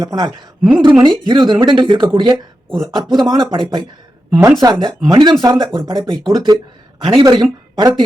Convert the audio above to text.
போனால் 3 மணி 20 நிமிடங்கள் இருக்கக்கூடிய ஒரு அற்புதமான படைப்பை, மண் சார்ந்த மனிதம் சார்ந்த ஒரு படைப்பை கொடுத்து அனைவரையும் படத்தை.